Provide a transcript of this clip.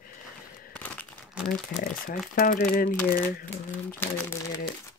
Okay, so I found it in here. I'm trying to get it.